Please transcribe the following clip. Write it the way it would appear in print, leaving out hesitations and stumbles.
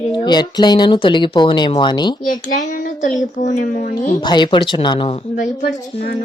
ఎట్లయినను తొలగిపోవునేమో అని ఎట్లయినను తొలగిపోనేమో అని భయపడుచున్నాను. భయపడుచున్నాను.